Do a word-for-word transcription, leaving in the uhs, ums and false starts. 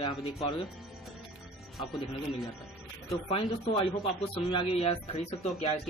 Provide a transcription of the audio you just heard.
यहाँ पे देख पा रहे हो आपको देखने को मिल जाता है। तो फाइन दोस्तों, I hope आपको समझ में आ गया यार खरीद सकते हो क्या इसकी।